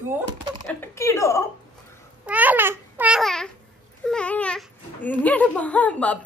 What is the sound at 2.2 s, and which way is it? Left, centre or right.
Babbling, centre.